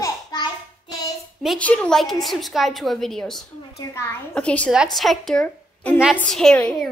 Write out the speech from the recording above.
Guys, Make sure to like and subscribe to our videos. Guys. Okay, so that's Hector, and that's Harry.